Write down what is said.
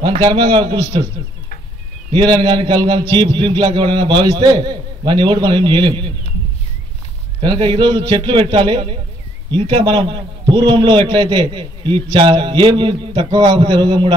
మన కర్మగా కురుస్తాడు. నీరని కానీ కళ్ళు కానీ చీప్ డ్రింక్ లాగా ఎవడైనా భావిస్తే వాడిని ఎవడు మనం ఏం చేయలేం. కనుక ఈరోజు చెట్లు పెట్టాలి. ఇంకా మనం పూర్వంలో ఎట్లయితే ఈ ఏమి తక్కువ కాకపోతే రోగం కూడా.